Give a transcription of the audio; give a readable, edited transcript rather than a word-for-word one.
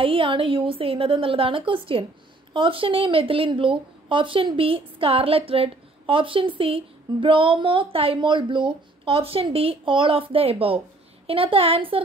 ആണ് use ചെയ്യുന്നത് എന്നുള്ളതാണ് question. Option A methylene blue, option B scarlet red, option C bromothymol blue, option D all of the above. ഇതിനകത്ത് answer